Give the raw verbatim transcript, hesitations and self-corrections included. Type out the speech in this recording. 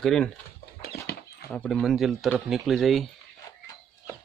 કરીને આપણી મંજિલ તરફ નીકળી જઈ.